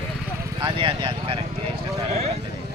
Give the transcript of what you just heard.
అదే అదే అది కరెక్ట్.